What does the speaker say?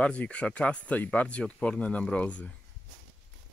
Bardziej krzaczaste i bardziej odporne na mrozy.